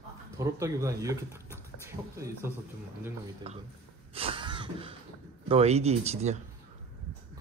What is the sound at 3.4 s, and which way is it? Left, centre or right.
Speech, right.